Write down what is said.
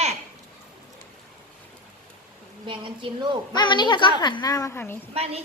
แบ่งกันกินลูก ไม่มานี่เธอก็หันหน้ามาทางนี้ บ้านนี้